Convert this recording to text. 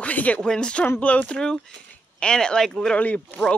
Wicked windstorm blow through, and it like literally broke.